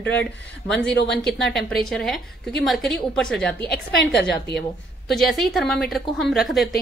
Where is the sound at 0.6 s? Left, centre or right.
Centre.